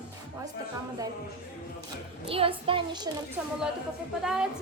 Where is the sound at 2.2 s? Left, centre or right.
Centre.